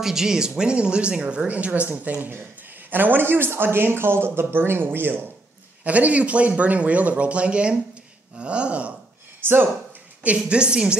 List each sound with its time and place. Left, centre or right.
0.0 s speech: centre; by 5.2 s right
5.9 s speech: right
9.4 s speech: right
10.4 s speech: centre